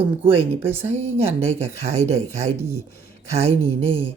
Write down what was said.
ต้มกล้วยนี่ไปไสงานใดก็ขายได้ขายดี ขายนี่แน่